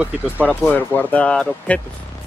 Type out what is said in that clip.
Huequitos para poder guardar objetos.